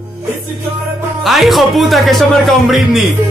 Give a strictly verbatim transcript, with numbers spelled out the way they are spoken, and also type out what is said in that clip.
¡Ay, hijo puta, que se ha marcado un Britney!